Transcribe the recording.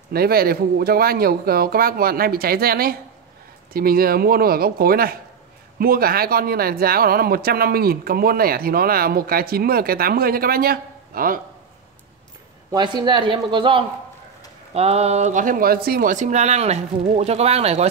Lấy về để phục vụ cho các bác, nhiều các bác bạn hay bị cháy gen ấy thì mình mua luôn ở gốc cối này. Mua cả hai con như này giá của nó là 150.000, còn mua lẻ thì nó là một cái 90, cái 80 nhé các bác nhé. Đó. Ngoài sim ra thì em có gioăng, có thêm gói sim đa năng này phục vụ cho các bác này, gói.